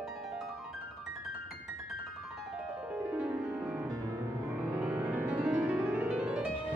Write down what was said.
(no speech)